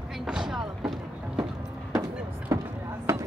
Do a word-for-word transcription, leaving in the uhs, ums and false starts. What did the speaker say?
Кончала.